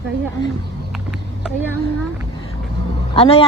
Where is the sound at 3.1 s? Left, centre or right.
Centre.